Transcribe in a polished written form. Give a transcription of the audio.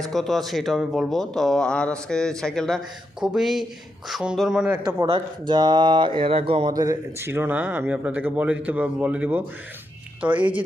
কত আছে এটা আমি বলবো। তো আর আজকে সাইকেলটা খুবই সুন্দর মানের একটা প্রোডাক্ট, যা এর আগেও আমাদের ছিল না, আমি আপনাদেরকে বলে দিব। তো এই যে।